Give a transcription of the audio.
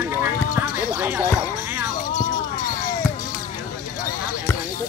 Để mà chơi đâu.